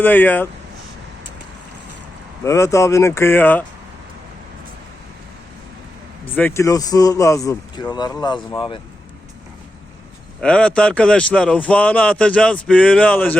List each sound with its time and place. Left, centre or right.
0.0 s speech: centre
2.4 s speech: centre
6.2 s speech: centre
10.4 s a man's voice: centre